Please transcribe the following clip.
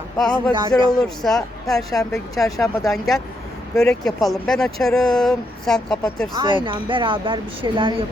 Hava güzel olursa Perşembe, çarşambadan gel. Börek yapalım. Ben açarım, sen kapatırsın. Aynen, beraber bir şeyler.